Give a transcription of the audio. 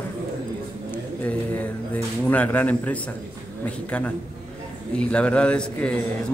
De una gran empresa mexicana. Y la verdad es que es